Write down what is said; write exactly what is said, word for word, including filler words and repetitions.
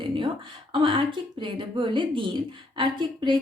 Deniyor. Ama erkek bireyde böyle değil. Erkek birey